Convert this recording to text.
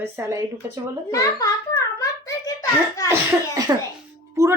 Salary ঢুকেছে বলে তো। না, পাপা আমার থেকে টাকা নিয়েছে। পুরো।